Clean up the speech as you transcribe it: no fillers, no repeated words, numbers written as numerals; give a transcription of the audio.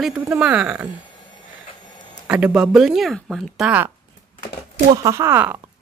Teman-teman. Ada bubble-nya, mantap. Wah.